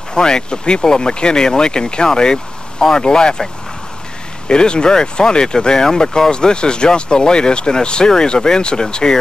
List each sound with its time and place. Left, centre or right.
0.1 s speech: left
4.5 s speech: left